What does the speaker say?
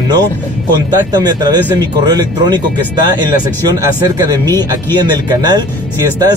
No, contáctame a través de mi correo electrónico que está en la sección acerca de mí aquí en el canal. Si estás